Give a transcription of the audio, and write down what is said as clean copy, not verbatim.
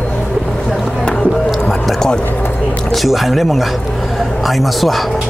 またこのチューハイのレモンが合いますわ。